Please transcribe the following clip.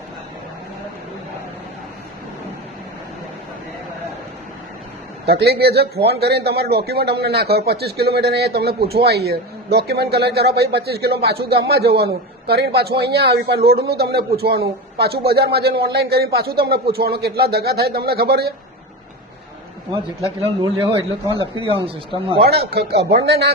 તકલીફ એ છે કે ફોન કરીને તમારા ડોક્યુમેન્ટ અમને ના ખબર. 25 કિલોમીટર અહીંયા તમને પૂછવા આવીએ, ડોક્યુમેન્ટ કલેક્ટ કરવા, પછી 25 કિલો પાછું ગામમાં જવાનું, કરીને પાછું અહીંયા આવી, પાછું લોડનું તમને પૂછવાનું, પાછું બજારમાં જઈને ઓનલાઈન કરીને પાછું તમને પૂછવાનું. કેટલા ધક્કા થાય તમને ખબર છે? તમારે જેટલા કિલો લોડ લેવો હોય એટલે તમારે લખી દેવાનું સિસ્ટમમાં. પણ અભણને ના.